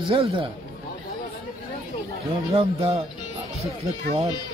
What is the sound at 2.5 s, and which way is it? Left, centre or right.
Speech, right.